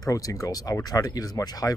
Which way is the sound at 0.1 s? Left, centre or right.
Left.